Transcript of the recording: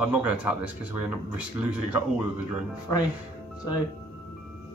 I'm not going to tap this because we're going to risk losing all of the drink. 3, 2.